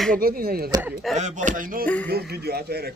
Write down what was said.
Forgotten your video. But I know those video actually.